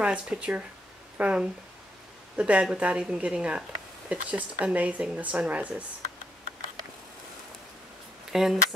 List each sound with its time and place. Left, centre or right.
0.0 s speech: centre
8.3 s speech: centre